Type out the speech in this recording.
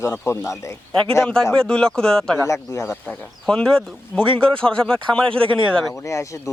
যেন ফোন না দেয়। একই দাম থাকবে 2,02,000 টাকা। 2,02,000 টাকা। ফোন দিবে, বুকিং করে সরাসরি আপনার খামারে এসে দেখে নিয়ে যাবে। উনি এসে।